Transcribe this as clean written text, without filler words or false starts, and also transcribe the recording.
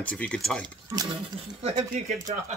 If you could type. If you could talk.